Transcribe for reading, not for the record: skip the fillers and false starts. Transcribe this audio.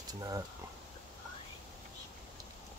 Tonight.